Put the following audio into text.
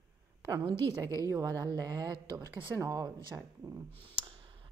Però non dite che io vada a letto, perché sennò, cioè,